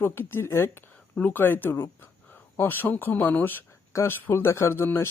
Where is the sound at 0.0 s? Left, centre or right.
Left.